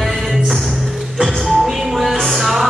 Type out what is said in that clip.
Doesn't mean we're sorry.